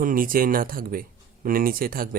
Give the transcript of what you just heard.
নিচেই না থাকবে, মানে নিচেই থাকবে।